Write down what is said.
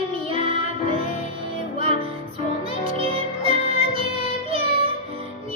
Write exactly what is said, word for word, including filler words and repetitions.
Ja była słoneczkiem na niebie.